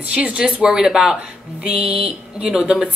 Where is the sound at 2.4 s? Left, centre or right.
Centre.